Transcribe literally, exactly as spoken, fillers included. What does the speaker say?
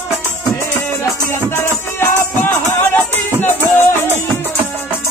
ए रतिया तरतिया पहाड़ दिन भइल।